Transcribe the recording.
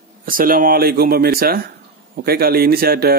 Assalamualaikum pemirsa. Oke, kali ini saya ada